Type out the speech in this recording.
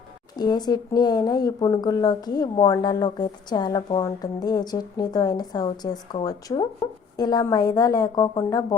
ఏ చట్నీ అయినా ఈ పునుగుల్లోకి బోండాల్లోకి అయితే చాలా బాగుంటుంది. ఏ చట్నీతో అయినా సర్వ్ చేసుకోవచ్చు. ఇలా మైదా లేకోకుండా.